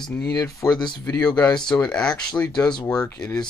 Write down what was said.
Needed for this video, guys, so it actually does work. It is